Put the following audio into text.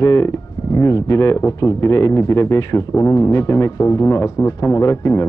100, 1'e 30, 1'e 50, 1'e 500, onun ne demek olduğunu aslında tam olarak bilmiyorum.